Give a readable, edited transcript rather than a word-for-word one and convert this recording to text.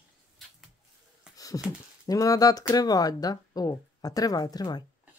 Ему надо открывать, да? О, отрывай, отрывай.